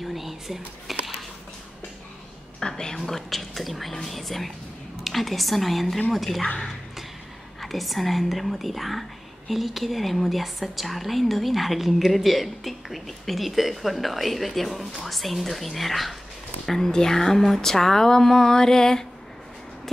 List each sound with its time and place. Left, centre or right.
0.0 s whispering: centre
2.6 s a sound: left
3.1 s a woman's voice: centre
7.6 s a woman's voice: centre